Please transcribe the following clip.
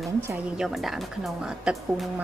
ហ្នឹងចាយើងយកមកដាក់នៅក្នុងទឹកពុះហ្នឹង។